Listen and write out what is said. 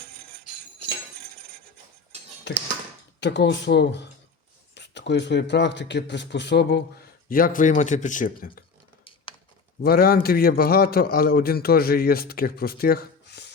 Такої своєї практики приспособив, як виймати підшипник. Варіантів є багато, але один теж є з таких простих.